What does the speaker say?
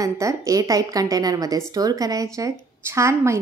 नंतर air tight कंटेनरमध्ये store करायचे आहेत. छान.